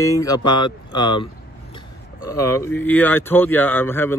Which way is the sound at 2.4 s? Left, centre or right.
Centre.